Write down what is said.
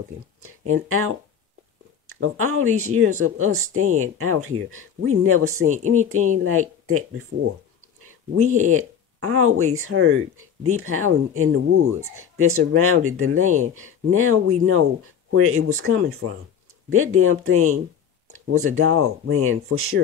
And out of all these years of us staying out here, we never seen anything like that before. We had always heard deep howling in the woods that surrounded the land. Now we know where it was coming from. That damn thing was a dog man for sure.